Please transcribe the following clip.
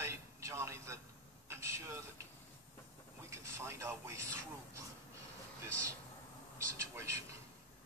Johnny, that I'm sure that we can find our way through this situation.